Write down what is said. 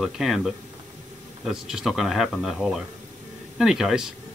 I can, but that's just not going to happen that hollow. In any case,